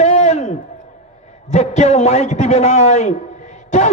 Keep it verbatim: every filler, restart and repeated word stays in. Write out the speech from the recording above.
যে কেউ মাইক দিবে নাই, কেউ।